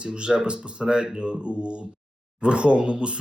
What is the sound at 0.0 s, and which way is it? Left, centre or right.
Speech, right.